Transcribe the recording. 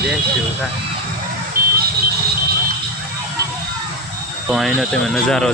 દેશ જેવું થાય. તો અહીંનો તમે નજારો.